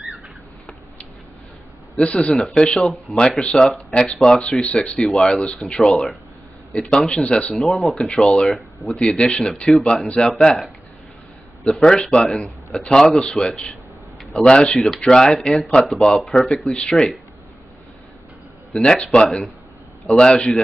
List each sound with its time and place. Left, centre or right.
2.0 s a man's voice: left
4.9 s a man's voice: centre; by 7.5 s left
7.5 s speech: centre
9.0 s speech: left
9.7 s a man's voice: centre
10.0 s speech: left
10.4 s a man's voice: centre
11.8 s a man's voice: centre
16.7 s speech: centre
18.7 s a man's voice: centre
20.1 s a man's voice: centre